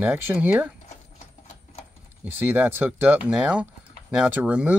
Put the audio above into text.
Connection here. You see that's hooked up now. Now to remove